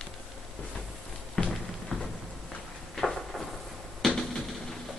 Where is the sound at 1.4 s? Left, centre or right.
Centre.